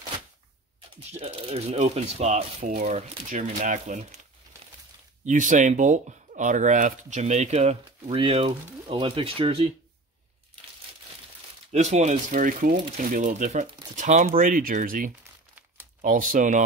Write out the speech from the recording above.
There's an open spot for Jeremy Maclin. Usain Bolt, autographed Jamaica Rio Olympics jersey. This one is very cool. It's going to be a little different. It's a Tom Brady jersey, all sewn